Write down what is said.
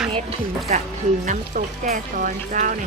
เมตรถึงจะถึงน้ำตกแจ้ซ้อนเจ้า ไห